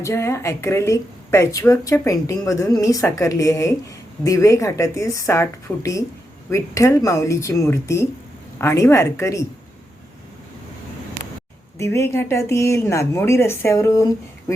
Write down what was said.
माझ्या या ॲक्रेलिक पॅचवर्कच्या पेंटिंगमधून मी साकारली आहे दिवे घाटातील 60 फुटी विठ्ठल माऊलीची मूर्ती आणि वारकरी. दिवे घाटातील नागमोडी रस्त्यावरून.